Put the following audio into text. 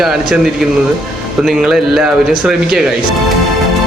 കാണിച്ചു തന്നിരിക്കുന്നത്. അപ്പോൾ നിങ്ങളെല്ലാവരും ശ്രമിക്കുക ഗൈസ്.